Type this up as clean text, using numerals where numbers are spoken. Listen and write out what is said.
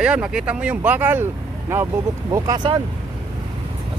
Ayan, makita mo yung bakal na bukasan.